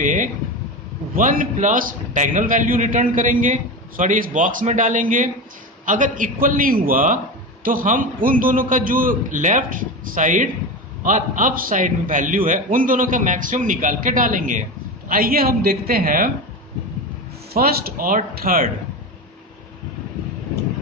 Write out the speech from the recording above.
पे 1 plus diagonal value return करेंगे, sorry इस बॉक्स में डालेंगे। अगर इक्वल नहीं हुआ तो हम उन दोनों का जो लेफ्ट साइड और अप साइड में वैल्यू है उन दोनों का मैक्सिमम निकाल के डालेंगे। आइए हम देखते हैं फर्स्ट और थर्ड।